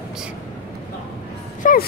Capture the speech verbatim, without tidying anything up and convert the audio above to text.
That's